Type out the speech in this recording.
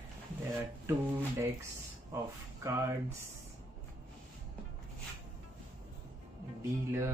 There are two decks of cards. Dealer.